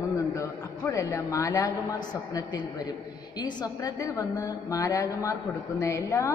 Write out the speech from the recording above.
തോന്നുന്നുണ്ടോ അപ്പോഴെല്ലാം മാലാഖമാർ സ്വപ്നത്തിൽ വരും. ഈ സ്വപ്നത്തിൽ വന്ന് മാലാഖമാർ കൊടുക്കുന്ന എല്ലാ